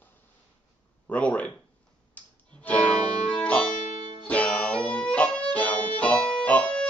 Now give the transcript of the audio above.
Rebel Raid. Down, up, down, up, down, up, up.